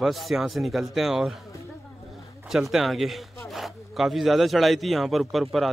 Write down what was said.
बस यहाँ से निकलते हैं और चलते हैं आगे। काफ़ी ज़्यादा चढ़ाई थी यहाँ पर, ऊपर ऊपर।